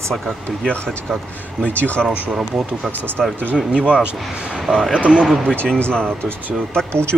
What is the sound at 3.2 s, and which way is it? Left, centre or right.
Speech, centre.